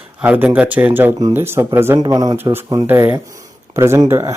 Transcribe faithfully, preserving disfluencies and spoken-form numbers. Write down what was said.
ఆ విధంగా చేంజ్ అవుతుంది. సో ప్రజెంట్ మనం చూసుకుంటే ప్రజెంట్.